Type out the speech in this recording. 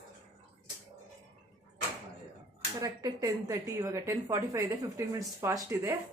Correct 10:30, ಇವಾಗ 10:45 ಇದೆ, 15 minutes fast ಇದೆ.